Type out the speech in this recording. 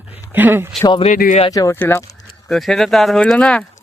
সব রেডি হয়ে আসে বসছিলাম, তো সেটা তো আর হইলো না।